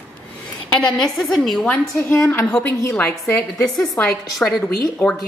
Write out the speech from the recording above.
And then this is a new one to him. I'm hoping he likes it. This is like shredded wheat,